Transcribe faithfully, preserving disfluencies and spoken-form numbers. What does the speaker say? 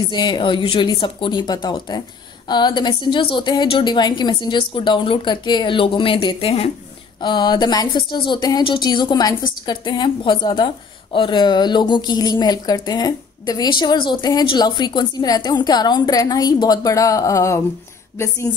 चीज़ें यूजुअली सबको नहीं पता होता है। The messengers होते हैं जो डिवाइन के मैसेंजर्स को डाउनलोड करके लोगों में देते हैं। The manifestors होते हैं जो चीज़ों को मैनिफेस्ट करते हैं बहुत ज़्यादा और uh, लोगों की हीलिंग में हेल्प करते हैं। द वेशवर्स होते हैं जो लव फ्रीक्वेंसी में रहते हैं, उनके अराउंड रहना ही बहुत बड़ा ब्लेसिंग्स।